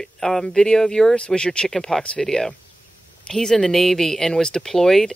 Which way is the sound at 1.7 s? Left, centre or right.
Centre.